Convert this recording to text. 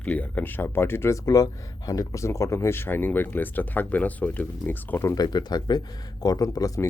Clear, কারণ party ড্রেসগুলো 100% cotton হয়ে শাইনিং বাই গ্লেজটা থাকবে না। সো এটা মিক্স কটন টাইপের থাকবে, কটন প্লাস।